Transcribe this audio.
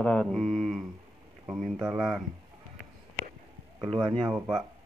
Pemintalan. Keluhannya apa, Pak?